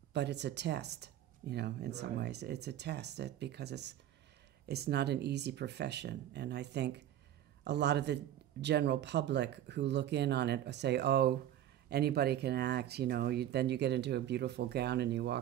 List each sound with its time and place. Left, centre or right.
0.1 s speech: right